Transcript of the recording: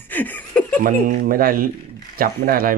มันไม่ได้จับไม่ได้อะไร